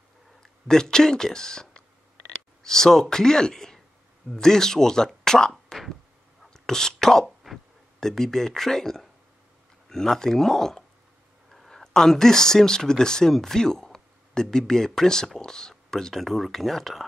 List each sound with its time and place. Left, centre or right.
0.4 s speech: centre
6.4 s whispering: centre
7.2 s a sound: centre
8.0 s speech: centre